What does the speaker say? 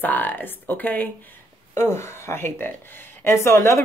Sized, okay? Ugh, I hate that. And so another